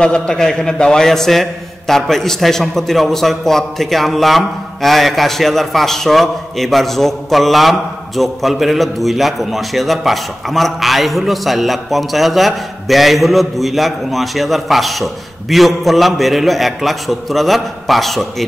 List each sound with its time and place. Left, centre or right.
0.0 s a man's voice: centre